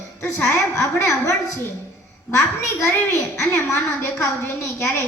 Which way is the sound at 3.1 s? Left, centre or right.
Left.